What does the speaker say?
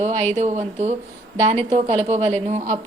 ఐదవ వంతు దానితో కలుపవలెను.